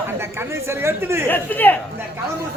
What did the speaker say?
அந்த கண்ணை சரி எடுத்துட்டு இந்த கிளம்பு.